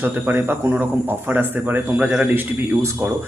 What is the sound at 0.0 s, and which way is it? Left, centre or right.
Speech, right.